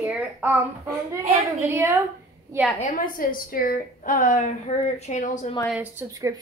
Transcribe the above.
Here. I'm doing another video. Yeah, and my sister, her channel's in my subscription.